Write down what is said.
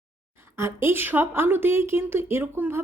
আর এই সব আলু দিয়েই কিন্তু এরকমভাবে।